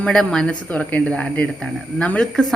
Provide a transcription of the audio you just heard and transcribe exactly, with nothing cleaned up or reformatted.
നമ്മുടെ മനസ്സ് തുറക്കേണ്ടത് ആരുടെ അടുത്താണ്? നമ്മൾക്ക്.